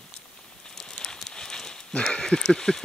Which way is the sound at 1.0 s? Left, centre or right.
Centre.